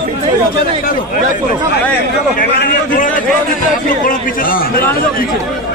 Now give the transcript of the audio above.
हाँ।